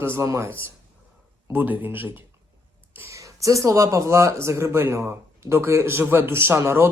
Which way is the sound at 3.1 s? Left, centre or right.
Right.